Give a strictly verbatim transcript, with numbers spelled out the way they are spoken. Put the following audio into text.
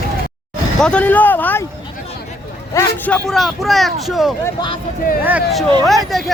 কত নিল ভাই? একশো, পুরা পুরা একশো, একশো। এই দেখে।